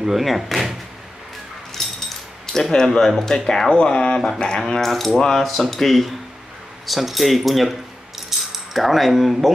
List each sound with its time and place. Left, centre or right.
0.0 s speech: centre
1.8 s dog: centre
2.4 s speech: centre
3.8 s speech: left; by 7.7 s centre
8.3 s keys jangling: centre